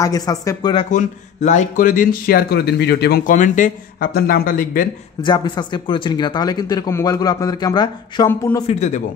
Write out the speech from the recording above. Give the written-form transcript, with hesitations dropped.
আগে সাবস্ক্রাইব করে রাখুন, লাইক করে দিন, শেয়ার করে দিন ভিডিওটি এবং কমেন্টে আপনার নামটা লিখবেন যে আপনি সাবস্ক্রাইব করেছেন কিনা। তাহলে কিন্তু এরকম মোবাইলগুলো আপনাদেরকে আমরা সম্পূর্ণ ফ্রিতে দেবো।